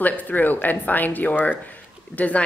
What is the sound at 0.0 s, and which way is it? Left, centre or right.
A woman's voice, left.